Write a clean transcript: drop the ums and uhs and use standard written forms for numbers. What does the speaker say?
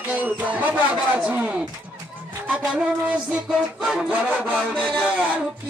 Mwagala ki? Akaloboozi. Omutwalo gwawulira.